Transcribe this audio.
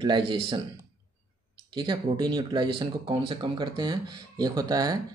Utilisation, ठीक है। Protein utilisation को कौन से कम करते हैं? एक होता है।